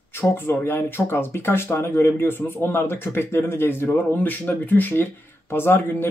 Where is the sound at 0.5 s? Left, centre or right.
Left.